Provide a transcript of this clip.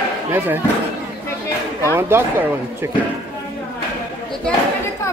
Yes, eh? I want duck or I want chicken?